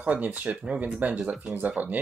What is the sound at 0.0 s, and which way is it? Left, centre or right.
Speech, right.